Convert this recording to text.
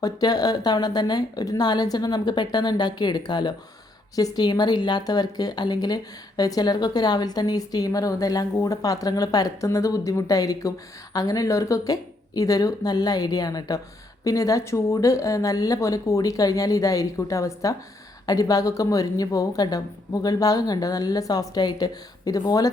ഒറ്റ തവണ തന്നെ ഒരു നാലഞ്ചെണ്ണം നമുക്ക് പെട്ടെന്ന് ഉണ്ടാക്കിയെടുക്കാമല്ലോ. പക്ഷേ സ്റ്റീമർ ഇല്ലാത്തവർക്ക്, അല്ലെങ്കിൽ ചിലർക്കൊക്കെ രാവിലെ തന്നെ ഈ സ്റ്റീമറും ഇതെല്ലാം കൂടെ പാത്രങ്ങൾ പരത്തുന്നത് ബുദ്ധിമുട്ടായിരിക്കും. അങ്ങനെയുള്ളവർക്കൊക്കെ ഇതൊരു നല്ല ഐഡിയ ആണ് കേട്ടോ. പിന്നെ ഇതാ ചൂട് നല്ല പോലെ കൂടിക്കഴിഞ്ഞാൽ ഇതായിരിക്കും കേട്ടോ അവസ്ഥ. അടിഭാഗമൊക്കെ മൊരിഞ്ഞു പോകും കണ്ടോ, മുകൾ ഭാഗം കണ്ടോ നല്ല സോഫ്റ്റായിട്ട് ഇതുപോലെ.